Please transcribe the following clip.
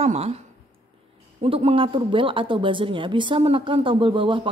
Pertama, untuk mengatur bel atau buzzernya bisa menekan tombol bawah.